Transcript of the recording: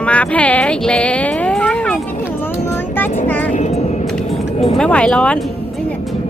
มาแพ้อีกแล้ว ถ้าใครไปถึงมงนู้นก็ชนะ โอ้ไม่ไหวร้อน ไม่เนี่ย